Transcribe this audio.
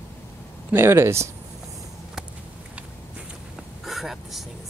There it is. Crap, this thing is